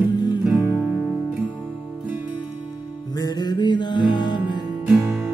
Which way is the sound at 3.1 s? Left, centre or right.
Centre.